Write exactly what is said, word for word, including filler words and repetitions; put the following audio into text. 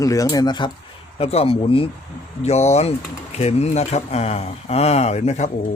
เหลืองๆเนี่ยนะครับ แล้วก็หมุนย้อนเข็มนะครับ อ่าอ่าเห็นไหมครับโอ้โห